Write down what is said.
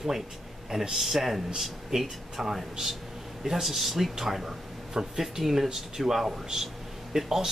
Point and ascends 8 times. It has a sleep timer from 15 minutes to 2 hours. It also